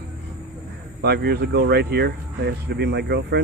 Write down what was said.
5 years ago, right here, I asked you to be my girlfriend.